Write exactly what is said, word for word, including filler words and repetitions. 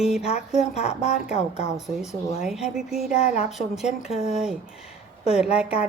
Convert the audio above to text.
มีพระเครื่องพระบ้านเก่าๆสวยๆ ให้พี่ๆได้รับชมเช่นเคย เปิดรายการ